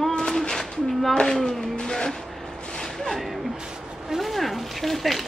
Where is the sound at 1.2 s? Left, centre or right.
Left.